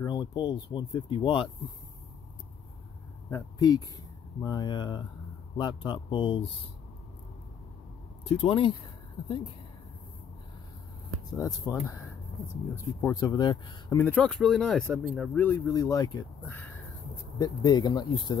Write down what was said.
Only pulls 150 watt. At peak, my laptop pulls 220, I think. So that's fun. Got some USB ports over there. I mean, the truck's really nice. I mean, I really, really like it. It's a bit big. I'm not used to